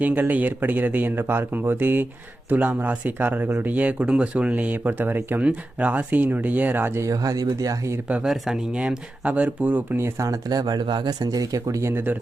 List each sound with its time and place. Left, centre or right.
0.0 s speech: right
7.0 s speech: right
8.7 s speech: centre
10.2 s speech: right
11.2 s speech: right
11.8 s speech: right